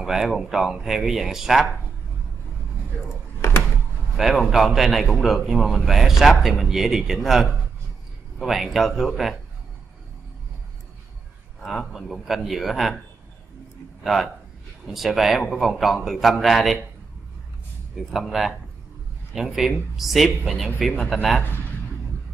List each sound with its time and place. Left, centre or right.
0.0 s a man's voice: centre
3.3 s a sound: left
4.2 s a man's voice: centre
11.6 s a man's voice: centre
14.0 s a man's voice: centre
18.1 s a man's voice: centre
20.9 s speech: centre